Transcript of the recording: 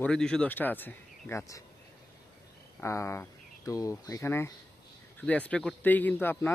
বড়ই 210টা আছে গাছ। তো এখানে শুধু স্প্রে করতেই কিন্তু আপনার।